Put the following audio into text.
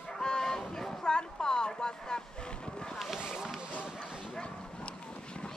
His grandpa was that.